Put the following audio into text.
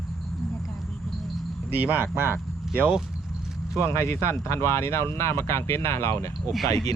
บรรยากาศดีจังเลย ดีมากมาก เดี๋ยวช่วง high season ธันวานี้น่ามากางเต็นท์หน้าเราเนี่ย อบไก่กิน